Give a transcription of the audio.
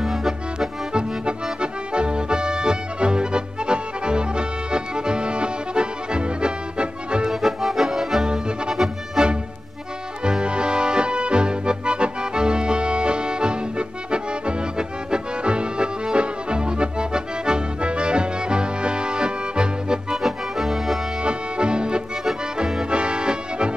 (no speech)